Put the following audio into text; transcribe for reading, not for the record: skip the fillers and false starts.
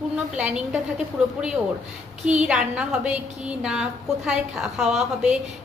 পূর্ণ প্ল্যানিংটা থাকে পুরোপুরি ওর, কি রান্না হবে কি না, কোথায় খাওয়া হবে।